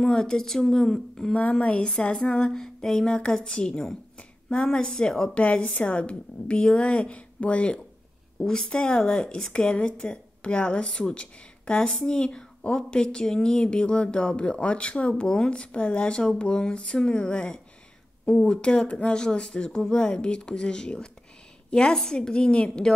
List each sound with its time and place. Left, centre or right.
0.0 s speech: centre
1.6 s a woman's voice: left
1.9 s speech: centre
5.3 s a woman's voice: left